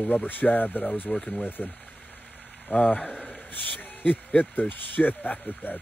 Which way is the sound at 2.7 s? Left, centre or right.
Left.